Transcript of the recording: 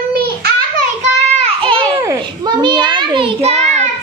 Mummy आ गई का? ए mummy आ गई क्या?